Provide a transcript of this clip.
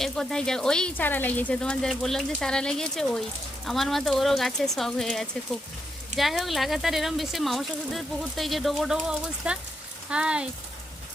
কোথায় যাবে? ওই চারা লাগিয়েছে, তোমার যা বললাম যে চারা লাগিয়েছে, ওই আমার মতো ওরও গাছের শখ হয়ে গেছে খুব। যাই হোক, লাগাতার এরম বেশি মামা শ্বশুরদের পুকুর তো এই যে ডোবো ডোবো অবস্থা। হাই।